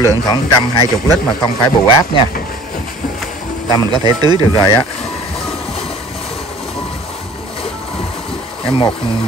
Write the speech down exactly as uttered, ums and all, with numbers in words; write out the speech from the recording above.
Lượng khoảng một trăm hai mươi lít mà không phải bù áp nha. Ta mình có thể tưới được rồi á. Một.